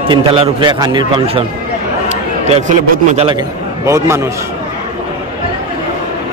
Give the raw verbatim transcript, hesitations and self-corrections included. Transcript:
তিনতলার উপরে খানির ফাংশন। তো অ্যাকচুয়ালি বহুত মজা লাগে, বহুত মানুষ।